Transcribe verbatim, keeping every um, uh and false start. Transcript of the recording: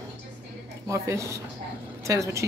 More fish. Potatoes with cheese.